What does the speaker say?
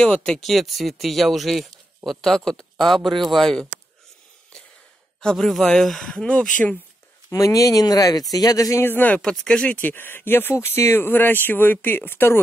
Вот такие цветы. Я уже их вот так вот обрываю. Обрываю. Ну, в общем, мне не нравится. Я даже не знаю, подскажите. Я фуксии выращиваю второй.